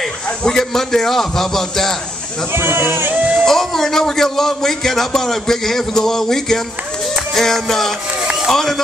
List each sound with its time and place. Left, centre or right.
0.5 s a man's voice: centre
2.5 s speech: right
2.8 s speech: right
3.4 s a man's voice: centre